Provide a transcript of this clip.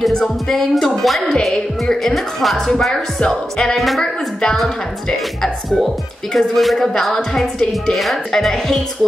Did his own thing. So one day we were in the classroom by ourselves, and I remember it was Valentine's Day at school because there was like a Valentine's Day dance, and I hate school.